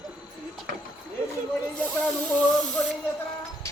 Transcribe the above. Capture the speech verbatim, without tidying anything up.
ఏంటి ఇంకోటి ఏం చేస్తారా నువ్వు? ఇంకోటి ఏం చేస్తారా?